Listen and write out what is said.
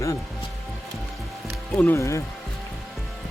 오늘.